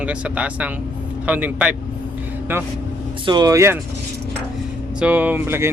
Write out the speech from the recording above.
Hanggang sa taas ng sounding pipe, no? So yan. So lagay.